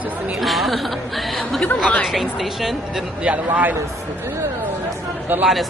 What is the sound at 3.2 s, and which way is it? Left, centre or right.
Speech, right.